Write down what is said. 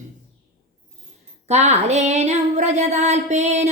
Kalena വ്രജതാൽപേന.